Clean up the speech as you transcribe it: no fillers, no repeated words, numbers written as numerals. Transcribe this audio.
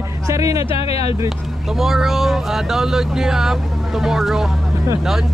Sharina tsaka kay Aldrich. Tomorrow, download niyo yung app. Tomorrow. Down.